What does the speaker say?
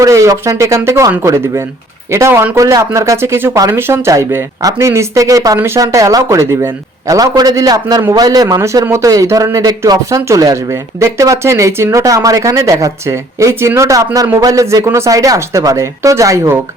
করে এই অপশানটি এখান থেকে অন করে দিবেন। এটা অন করলে আপনার কাছে কিছু পারমিশন চাইবে, আপনি নিচ থেকে এই পারমিশনটা অ্যালাউ করে দিবেন। অ্যালাউ করে দিলে আপনার মোবাইলে মানুষের মতো এই ধরনের একটি অপশান চলে আসবে। দেখতে পাচ্ছেন এই চিহ্নটা আমার এখানে দেখাচ্ছে। এই চিহ্নটা আপনার মোবাইলের যে কোনো সাইডে আসতে পারে। তো যাই হোক,